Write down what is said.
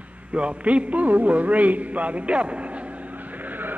You are people who were raised by the devil.